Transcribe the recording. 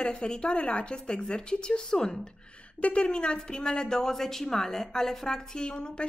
Referitoare la acest exercițiu sunt: determinați primele două zecimale ale fracției 1 pe